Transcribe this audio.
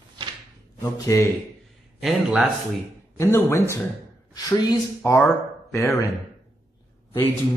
Okay, and lastly, in the winter, trees are barren. They do